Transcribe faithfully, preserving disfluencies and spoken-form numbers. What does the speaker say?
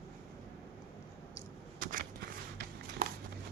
(no speech)